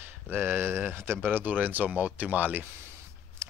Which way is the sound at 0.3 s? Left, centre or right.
Right.